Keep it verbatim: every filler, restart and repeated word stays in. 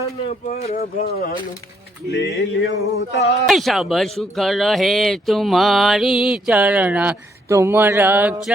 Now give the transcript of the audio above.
પર ભાનુ લીલ્યો. સબ સુખ રહે તુમારી ચરણા, તુમ રક્ષ.